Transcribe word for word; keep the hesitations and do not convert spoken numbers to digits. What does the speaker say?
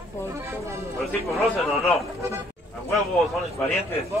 Pero si conocen o no. A huevo, son mis parientes.